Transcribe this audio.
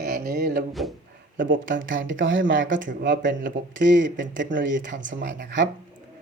อันนี้ระบบต่างๆที่เขาให้มาก็ถือว่าเป็นระบบที่เป็นเทคโนโลยีทันสมัยนะครับ